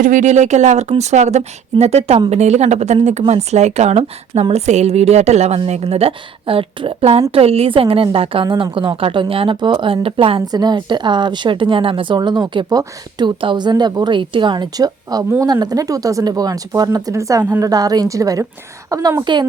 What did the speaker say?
ഒരു വീഡിയോയിലേക്ക് എല്ലാവർക്കും സ്വാഗതം. ഇന്നത്തെ തമ്പനയിൽ കണ്ടപ്പോൾ തന്നെ നിങ്ങൾക്ക് മനസ്സിലായി കാണും, നമ്മൾ സെയിൽ വീഡിയോ ആയിട്ടല്ല വന്നേക്കുന്നത്. പ്ലാൻ ട്രെല്ലീസ് എങ്ങനെ ഉണ്ടാക്കാമെന്ന് നമുക്ക് നോക്കാം കേട്ടോ. ഞാനപ്പോൾ എന്റെ പ്ലാൻസിനായിട്ട് ആവശ്യമായിട്ട് ഞാൻ ആമസോണിൽ നോക്കിയപ്പോൾ 2000 അബോ റേറ്റ് കാണിച്ചു. മൂന്നെണ്ണത്തിന് 2000 അബോ കാണിച്ചു. അപ്പോൾ ഒരെണ്ണത്തിന് ഒരു 700 ആ റേഞ്ചിൽ വരും. അപ്പോൾ നമുക്ക്